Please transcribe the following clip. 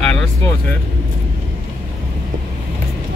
આ રસ્તો છે.